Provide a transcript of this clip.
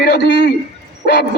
বিরোধী।